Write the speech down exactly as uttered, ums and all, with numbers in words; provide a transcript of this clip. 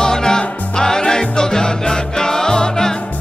Areito de Anacaona.